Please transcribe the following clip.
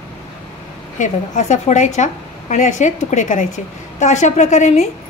हे बघा, असा फोडायचा आणि असे तुकडे करायचे. तर अशा प्रकारे मी.